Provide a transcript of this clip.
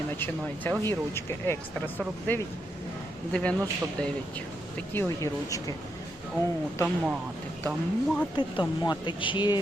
Починаються огірочки екстра 49,99. Такі огірочки. О, томати, томати, томати, черрі.